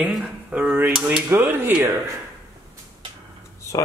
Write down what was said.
Really good here. So